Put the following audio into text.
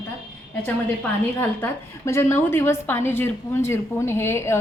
याच्यामध्ये पाणी घालतात, म्हणजे 9 दिवस पाणी झिरपून झिरपून हे.